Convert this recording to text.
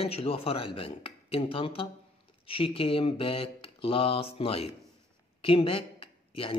اللي هو فرع البنك in طنطا. She came back last night. Came back يعني.